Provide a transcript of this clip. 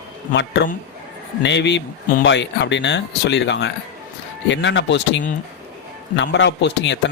மற்றும் நேவி மும்பை அப்படின்னு சொல்லியிருக்காங்க. என்னென்ன posting, number of posting எத்தனை?